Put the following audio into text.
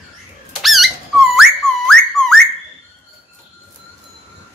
(no speech)